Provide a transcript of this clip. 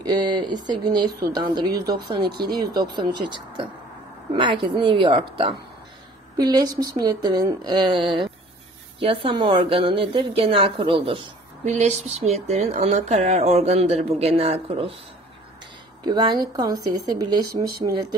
ise Güney Sudan'dır. 192 ile 193'e çıktı. Merkezi New York'ta. Birleşmiş Milletler'in yasama organı nedir? Genel Kurul'dur. Birleşmiş Milletler'in ana karar organıdır bu Genel Kurul. Güvenlik Konseyi ise Birleşmiş Milletler